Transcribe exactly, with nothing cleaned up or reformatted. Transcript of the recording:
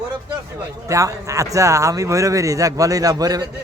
তা- আচ্ছা, আমি ভৈরবেরই, যাক ভালোই লাভ ভৈরব।